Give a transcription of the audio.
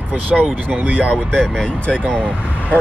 For sure, just gonna leave y'all with that, man. You take on her.